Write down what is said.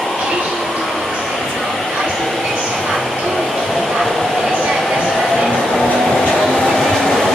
京浜東北線の快速列車は当駅には停車いたしません。